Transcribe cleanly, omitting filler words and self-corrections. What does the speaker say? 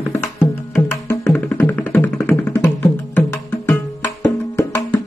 (no speech)